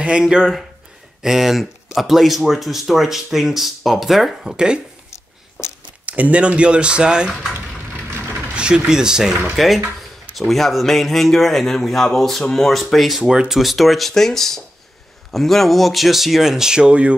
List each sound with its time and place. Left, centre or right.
0.0 s speech: centre
6.0 s speech: right
7.5 s a sound: right
8.5 s speech: centre
10.3 s speech: centre
13.2 s speech: centre
13.5 s speech: centre